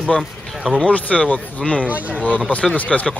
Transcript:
А вы можете вот, ну, напоследок сказать, какой